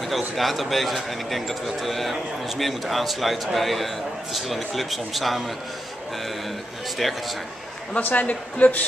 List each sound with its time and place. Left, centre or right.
0.4 s a man's voice: centre
7.0 s a man's voice: centre
7.9 s a man's voice: left